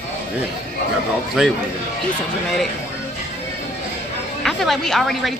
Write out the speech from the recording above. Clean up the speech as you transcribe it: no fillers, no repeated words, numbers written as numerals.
Yeah, got off the table. He's so dramatic. I feel like we already ready.